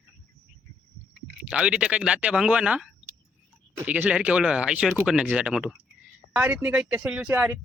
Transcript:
તો આવી રીતે કંઈક દાંતે ભાંગવાના. એ કે હરકે ઓલો આઈસુ હરખું કરી નાખજે જાટા મોટું. આ રીતની કંઈક કેસલિયું છે આ રીત.